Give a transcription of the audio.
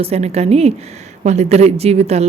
కానీ వాళ్ళిద్దరి జీవితాల్లో.